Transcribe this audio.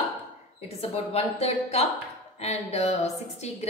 It is about 1/3 cup and 60 grams.